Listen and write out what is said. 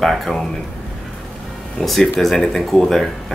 Back home, and we'll see if there's anything cool there.